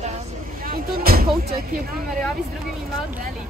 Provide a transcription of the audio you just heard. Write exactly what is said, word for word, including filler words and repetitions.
In to mi je kovček, ki je v primerjavi z drugimi malo velik.